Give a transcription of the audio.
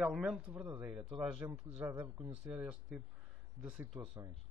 Realmente verdadeira. Toda a gente já deve conhecer este tipo de situações.